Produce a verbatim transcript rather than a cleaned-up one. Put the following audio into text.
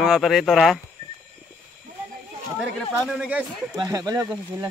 Mga operator ha. Battery kaya plano ni guys. Balaw ko sa sila.